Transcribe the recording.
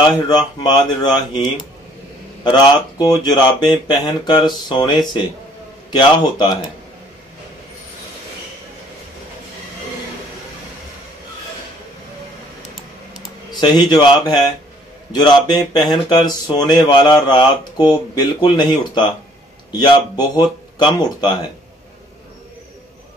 बिस्मिल्लाहिर्रहमानिर्रहीम। रात को जुराबें पहनकर सोने से क्या होता है? सही जवाब है, जुराबें पहनकर सोने वाला रात को बिल्कुल नहीं उठता या बहुत कम उठता है।